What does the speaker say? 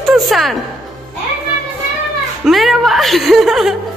Sen? Evet anne, merhaba. Merhaba.